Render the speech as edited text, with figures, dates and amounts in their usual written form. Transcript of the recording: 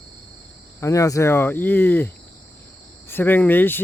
안녕하세요. 이 새벽 4시.